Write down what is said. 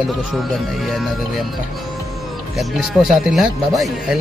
Kalusugan ay naririyan pa. God bless po sa atin lahat. Bye-bye. I